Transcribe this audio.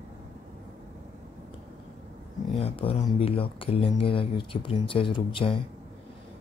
यहाँ पर हम भी लॉक खेल लेंगे ताकि उसकी प्रिंसेस रुक जाए।